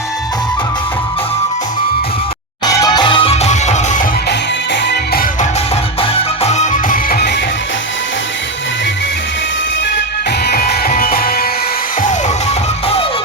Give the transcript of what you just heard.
(no speech)